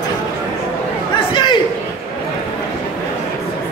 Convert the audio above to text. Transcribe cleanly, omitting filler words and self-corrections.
Wesley!